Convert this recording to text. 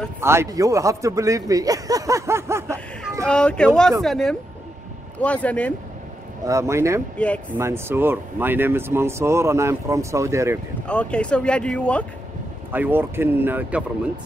You have to believe me. Okay, what's your name? What's your name? My name? Yes. Mansoor. My name is Mansoor and I'm from Saudi Arabia. Okay, so where do you work? I work in government.